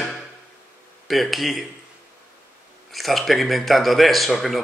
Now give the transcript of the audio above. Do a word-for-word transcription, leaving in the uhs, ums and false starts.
Per chi sta sperimentando adesso, che non